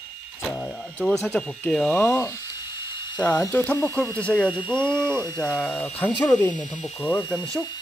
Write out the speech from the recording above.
자, 안쪽을 살짝 볼게요. 자, 안쪽 turnbuckle부터 시작해가지고, 자, 강철로 되어 있는 turnbuckle, 그 다음에